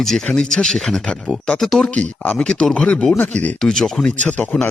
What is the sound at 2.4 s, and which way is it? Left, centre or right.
Speech, centre.